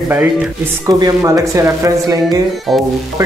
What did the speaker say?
Belt, इसको भी हम अलग से रेफरेंस लेंगे। और।